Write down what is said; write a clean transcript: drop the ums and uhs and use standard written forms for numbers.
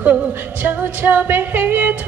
悄悄被黑夜。